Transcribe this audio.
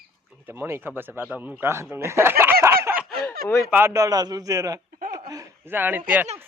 તો મને ખબર છે પાછા હું કા તમને હું પાડોના સુસેરા જાણી તે.